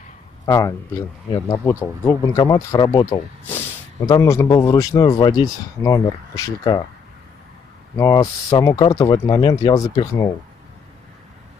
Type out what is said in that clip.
А, блин, нет, напутал. В двух банкоматах работал. Но там нужно было вручную вводить номер кошелька. Ну а саму карту в этот момент я запихнул.